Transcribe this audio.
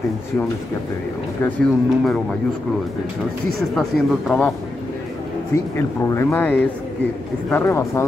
Detenciones que ha tenido, que ha sido un número mayúsculo de detenciones. Sí se está haciendo el trabajo. Sí, el problema es que está rebasado.